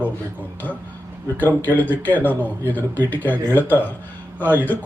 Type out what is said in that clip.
ಹೋಗಬೇಕು ಅಂತ ವಿಕ್ರಮ್ ಕೇಳಿದ್ದಕ್ಕೆ ನಾನು ಇದನ್ನು ಪೀಠಿಕೆಯಾಗಿ ಹೇಳ್ತಾ ಇದಕ್ಕೂ.